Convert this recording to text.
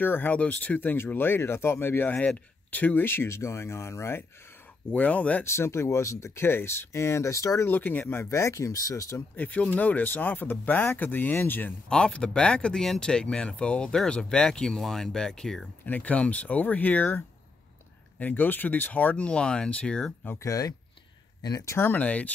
Sure how those two things related. I thought maybe I had two issues going on, right? Well, that simply wasn't the case. And I started looking at my vacuum system. If you'll notice, off of the back of the engine, off of the back of the intake manifold, there is a vacuum line back here. And it comes over here, and it goes through these hardened lines here, okay? And it terminates